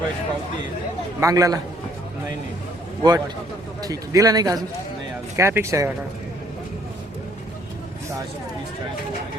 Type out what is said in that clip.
बांगलाला? नाही. गोट ठीक आहे. दिला नाही का अजून? नाही अजून. काय अपेक्षा आहे काका? 630, 40.